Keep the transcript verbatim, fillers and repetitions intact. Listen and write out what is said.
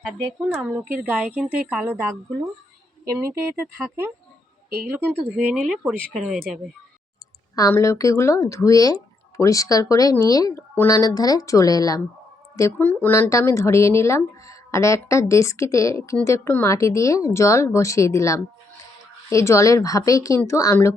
আর দেখুন, আমলকির গায়ে কিন্তু এই কালো দাগগুলো এমনিতে এতে থাকে, এগুলো কিন্তু ধুয়ে নিলে পরিষ্কার হয়ে যাবে। আমলকিগুলো ধুয়ে পরিষ্কার করে নিয়ে উনানের ধারে চলে এলাম। দেখুন, উনানটা আমি ধরিয়ে নিলাম আর একটা ডেস্কিতে কিন্তু একটু মাটি দিয়ে জল বসিয়ে দিলাম। এই জলের ভাপেই কিন্তু আমলকি।